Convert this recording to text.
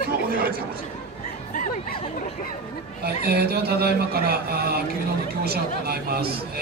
お願いします。はい、ではただいまから弓道の競射を行います。